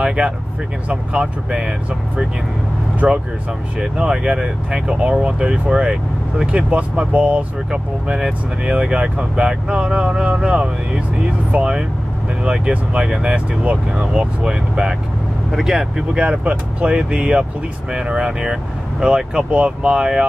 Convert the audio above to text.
I got freaking some contraband, some freaking drug or some shit. No, I got a tank of R-134A. So the kid busts my balls for a couple of minutes, and then the other guy comes back. No, no, no, no. And he's fine. And then he like gives him like a nasty look and then walks away in the back. But again, people gotta play the policeman around here. Or like a couple of my